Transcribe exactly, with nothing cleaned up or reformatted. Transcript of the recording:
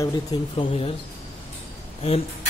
Everything from here. And.